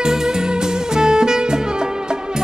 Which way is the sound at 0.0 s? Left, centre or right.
Right.